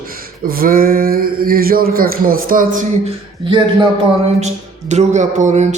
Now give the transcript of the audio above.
W Jeziorkach na stacji jedna poręcz, druga poręcz.